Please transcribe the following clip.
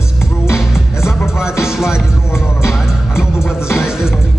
Groove. As I provide this slide, you're going on a ride. I know the weather's nice, there's no need.